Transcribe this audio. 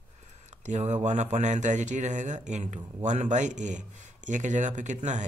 तो ये होगा 1 अपॉन एन तो as it is रहेगा, into 1 by ए, ए के जगह पे कितना है?